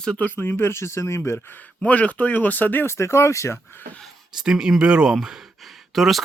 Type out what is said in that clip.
Це точно імбир чи це не імбир. Може, хто його садив, стикався з тим імбиром, то розкаже.